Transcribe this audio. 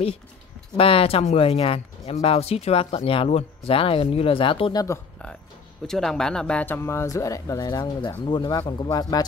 Mỹ 310 ngàn, em bao ship cho bác tận nhà luôn. Giá này gần như là giá tốt nhất rồi. Đấy. Bữa trước đang bán là 350 đấy, đợt này đang giảm luôn cho bác còn có 300.